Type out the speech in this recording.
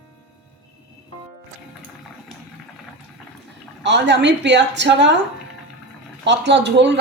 আজ আমি পেঁয়াজ ছাড়া পাতলা ঝোল।